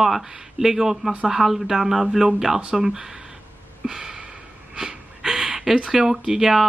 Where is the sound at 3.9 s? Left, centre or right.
Centre.